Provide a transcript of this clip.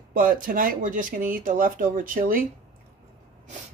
But tonight we're just going to eat the leftover chili.